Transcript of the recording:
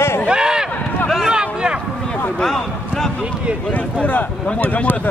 Домой, домой.